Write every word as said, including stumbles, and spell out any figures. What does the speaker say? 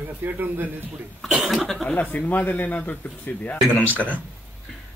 Theatre ಮುಂದೆ ನಿಲ್ಸ್ಬಿಡಿ. ಅಲ್ಲ, ಸಿನಿಮಾದಲ್ಲಿ ಏನಾದರೂ ಟಿಪ್ಸ್ ಇದೆಯಾ? ನಮಸ್ಕಾರ.